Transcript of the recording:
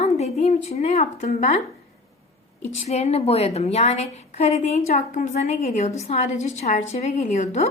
Dediğim için ne yaptım ben? İçlerini boyadım. Yani kare deyince aklımıza ne geliyordu? Sadece çerçeve geliyordu.